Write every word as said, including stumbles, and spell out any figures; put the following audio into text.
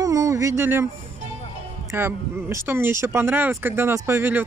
Мы увидели, что мне еще понравилось, когда нас повели.